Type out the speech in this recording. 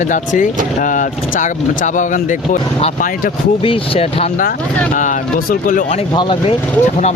যাচ্ছি, চা বাগান দেখবো। আর পানিটা খুবই ঠান্ডা, গোসল করলে অনেক ভালো লাগবে। এখন।